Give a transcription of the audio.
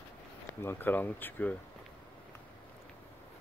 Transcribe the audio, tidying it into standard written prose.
Ulan karanlık çıkıyor ya.